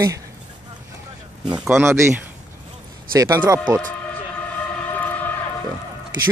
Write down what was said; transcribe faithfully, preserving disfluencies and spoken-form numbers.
Na, kanadi. Szépen trappot? Kis.